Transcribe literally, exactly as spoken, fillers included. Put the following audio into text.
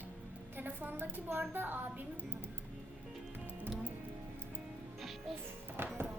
Telefondaki bu arada abimin var. Tamam. Of.